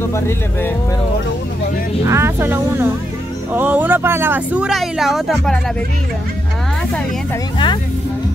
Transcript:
Dos barriles, pero solo uno va a ver. Ah, solo uno. Oh, uno para la basura y la otra para la bebida. Ah, está bien, está bien. Ah.